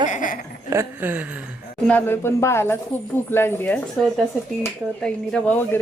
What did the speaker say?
आलोय, पण बाळाला खूप भूक लागली आहे, सो त्यासाठी इथं ताईंनी रवा वगैरे.